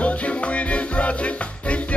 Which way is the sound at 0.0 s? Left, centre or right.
Left.